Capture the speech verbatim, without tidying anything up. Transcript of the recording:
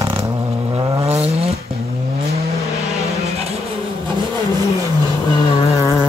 (no speech)